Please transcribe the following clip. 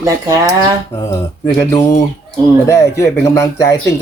นะคะ เออช่วยกันดู อืม จะได้ช่วยเป็นกำลังใจซึ่ง